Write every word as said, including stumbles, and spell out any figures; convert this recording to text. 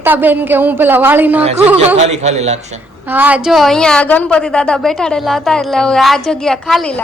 બેન કે હું પેલા વાળી નાખું. જગ્યા ખાલી ખાલી લાગશે. હા, જો અહીંયા ગણપતિ દાદા બેઠાડેલા હતા એટલે હવે આ જગ્યા ખાલી.